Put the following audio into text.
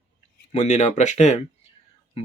ಮುಂದಿನ ಪ್ರಶ್ನೆ.